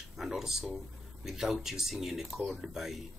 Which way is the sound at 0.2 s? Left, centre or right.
Centre.